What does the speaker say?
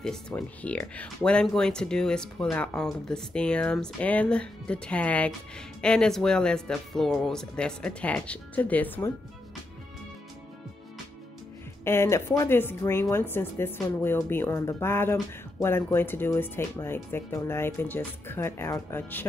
This one here. What I'm going to do is pull out all of the stems and the tags, and as well as the florals that's attached to this one. And for this green one, since this one will be on the bottom, what I'm going to do is take my X-Acto knife and just cut out a